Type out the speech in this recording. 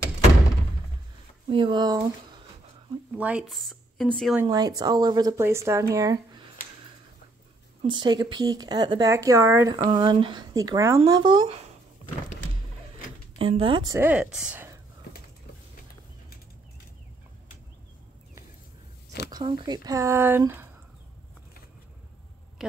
We will lights and ceiling lights all over the place down here. Let's take a peek at the backyard on the ground level. And that's it. So concrete pad.